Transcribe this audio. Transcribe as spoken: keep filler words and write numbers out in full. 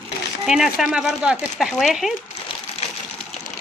هنا سما برضو هتفتح واحد.